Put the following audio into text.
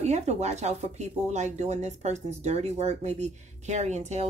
You have to watch out for people like doing this person's dirty work, maybe carrying tales.